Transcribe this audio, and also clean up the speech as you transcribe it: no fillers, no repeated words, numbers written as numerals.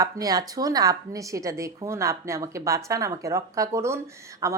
আপনি আছুন, আপনি সেটা দেখুন, আপনি আমাকে বাঁচান, আমাকে রক্ষা করুন। আমার।